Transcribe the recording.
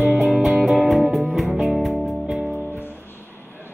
(no speech)